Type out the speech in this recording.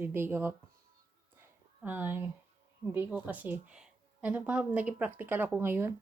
Day off. Ay, hindi ko kasi, ano ba, naging practical ako ngayon.